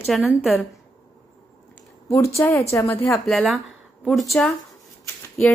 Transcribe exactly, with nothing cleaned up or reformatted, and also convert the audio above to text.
त्याच्यानंतर पुढच्या याच्यामध्ये आपल्याला पुढच्या.